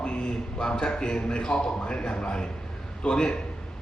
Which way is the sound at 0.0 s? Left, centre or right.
Left.